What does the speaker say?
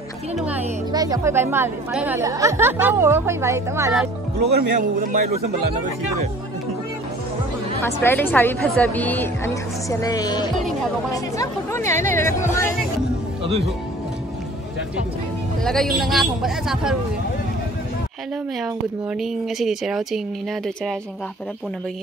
ꯊꯤꯅ ꯅꯨꯡꯉꯥꯏꯌꯦ꯫ ꯏꯕꯥꯏꯁꯦ ꯑꯩꯈꯣꯏ ꯕꯥꯏ ꯃꯥꯜꯂꯦ꯫ ꯏꯕꯥꯏ ꯃꯥꯜꯂꯦ꯫ ꯑꯩꯈꯣꯏ ꯕꯥꯏ ꯍꯦꯛꯇ ꯃꯥꯜꯂꯦ꯫ ꯕ꯭ꯂꯣꯒꯔ ꯃꯌꯥꯝ ꯎꯕꯗ ꯃꯥꯏ ꯂꯣꯠꯁꯟꯕ ꯂꯥꯟꯅꯕ ꯁꯤꯗ꯭ꯔꯦ꯫ ꯃꯥꯁꯄ꯭ꯔꯥꯏ ꯂꯩꯁꯥꯕꯤ ꯐꯖꯕꯤ ꯑꯅꯤꯈꯛꯁꯨ ꯁꯤꯗ ꯂꯩꯔꯦ꯫ ꯐꯣꯇꯣꯅꯦ ꯍꯥꯏ ꯂꯩꯔꯒ ꯑꯗꯨꯒ ꯃꯥ ꯑꯗꯨꯏꯁꯨ꯫ ꯍꯜꯂꯒ ꯌꯨꯝꯗ ꯉꯥ ꯊꯣꯡꯕ ꯐꯖꯅ ꯆꯥꯊꯔꯨꯒꯦ꯫ ꯍꯦꯜꯂꯣ ꯃꯌꯥꯝ, ꯒꯨꯗ ꯃꯣꯔꯅꯤꯡ꯫ ꯉꯁꯤꯗꯤ ꯆꯩꯔꯥꯎ ꯆꯤꯡꯅꯤꯅ ꯑꯗꯣ ꯆꯩꯔꯥꯎ ꯆꯤꯡ ꯀꯥꯕꯗ ꯄꯨꯅꯕꯒꯤ꯫